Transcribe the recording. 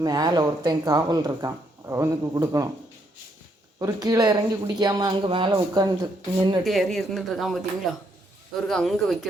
மேலே ஒருத்தன் காவல் இருக்கான், அவனுக்கு கொடுக்கணும். ஒரு கீழே இறங்கி குடிக்காமல் அங்கே மேலே உட்காந்து நின்றுட்டு ஏறி இருந்துட்டு இருக்கான் பார்த்தீங்களா? அவருக்கு அங்கே வைக்க.